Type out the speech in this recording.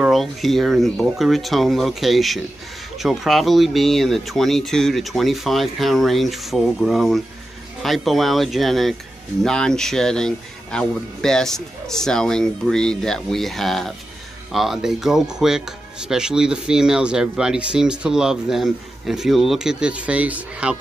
Girl here in the Boca Raton location. She'll probably be in the 22 to 25 pound range, full grown, hypoallergenic, non-shedding, our best selling breed that we have. They go quick, especially the females. Everybody seems to love them. And if you look at this face, how